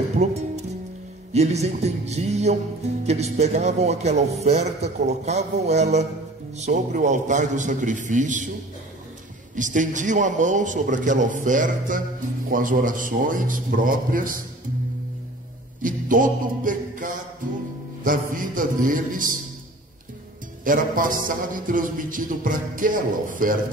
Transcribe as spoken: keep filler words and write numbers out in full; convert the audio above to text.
E eles entendiam que eles pegavam aquela oferta, colocavam ela sobre o altar do sacrifício, estendiam a mão sobre aquela oferta com as orações próprias, e todo o pecado da vida deles era passado e transmitido para aquela oferta.